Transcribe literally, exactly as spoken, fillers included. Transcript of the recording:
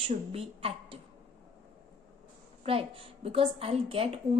Should be active, right? Because I'll get only